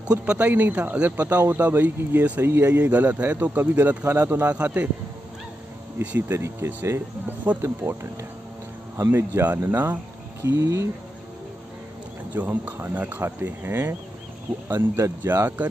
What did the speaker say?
खुद पता ही नहीं था। अगर पता होता भाई कि ये सही है ये गलत है, तो कभी गलत खाना तो ना खाते। इसी तरीके से बहुत इम्पोर्टेंट है हमें जानना कि जो हम खाना खाते हैं वो अंदर जाकर।